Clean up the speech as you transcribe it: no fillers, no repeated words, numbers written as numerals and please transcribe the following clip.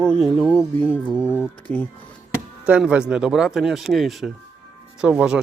Nie lubi wódki. Ten wezmę, dobra? Ten jaśniejszy. Co uważacie?